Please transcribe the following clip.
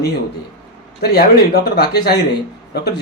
हे होते. तर यावेळी डॉक्टर राकेश आहिरे, डॉक्टर.